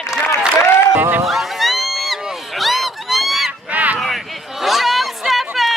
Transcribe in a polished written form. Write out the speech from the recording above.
Good job, Stefan!